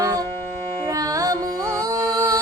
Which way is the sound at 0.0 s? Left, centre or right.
Right.